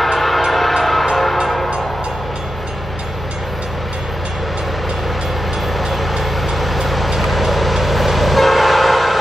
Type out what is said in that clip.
(no speech)